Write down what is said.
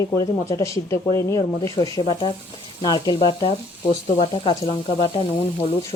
করে মোচাটা সিদ্ধ করে নিয়ে ওর মধ্যে সর্ষে বাটা, নারকেল বাটা, পোস্ত বাটা, কাঁচা লঙ্কা বাটা, নুন, হলুদ।